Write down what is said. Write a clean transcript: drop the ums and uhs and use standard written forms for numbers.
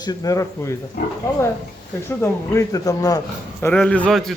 Не рахується. Але якщо там вийти там на реалізацію.